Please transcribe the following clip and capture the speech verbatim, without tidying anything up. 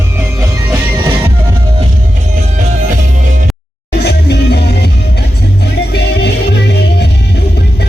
કચ્છ કુળદેવી.